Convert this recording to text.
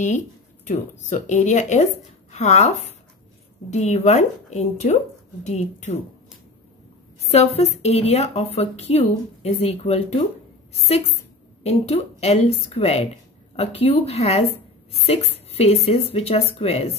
D2. So area is half D1 into D2. Surface area of a cube is equal to 6 into L squared. A cube has 6 faces which are squares.